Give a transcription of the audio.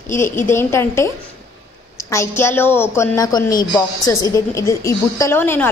ఇదేంటంటే ఐకియాలో కొన్న కొన్ని బాక్సెస్. ఇది ఈ బుట్టలో నేను.